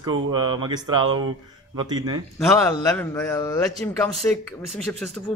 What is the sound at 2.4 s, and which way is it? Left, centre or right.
A man's voice, centre.